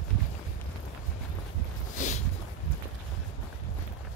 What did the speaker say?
(no speech)